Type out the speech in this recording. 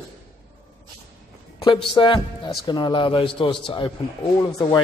clips there. That's going to allow those doors to open all of the way.